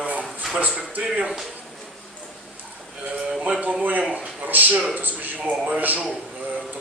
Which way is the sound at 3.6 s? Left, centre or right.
Right.